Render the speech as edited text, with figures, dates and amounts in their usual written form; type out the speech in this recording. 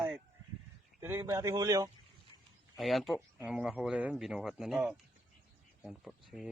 Ito yung ating huli, oh. Ayan po, ang mga huli rin, binuhat na niya. Oh. Ayan po, si